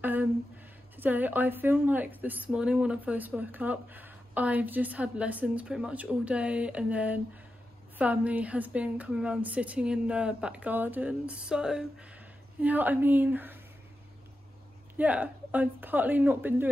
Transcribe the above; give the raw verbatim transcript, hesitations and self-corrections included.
Um, today I feel like this morning when I first woke up, I've just had lessons pretty much all day, and then family has been coming around sitting in the back garden. So, you know, I mean, yeah, I've partly not been doing